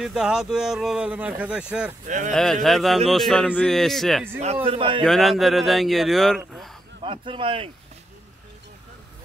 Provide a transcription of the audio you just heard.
Daha duyarlı olalım arkadaşlar. Evet, her daim dostların bir üyesi. Batırmayın. Gönendere'den geliyor. Batırmayın.